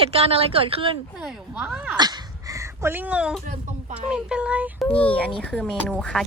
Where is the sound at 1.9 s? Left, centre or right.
Centre.